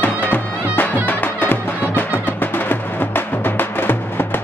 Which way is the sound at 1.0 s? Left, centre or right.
Left.